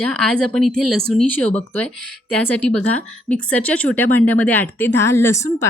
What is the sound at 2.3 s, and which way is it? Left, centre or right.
Speech, centre.